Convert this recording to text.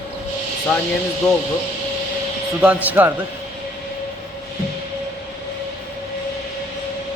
Saniyemiz doldu. Sudan çıkardık.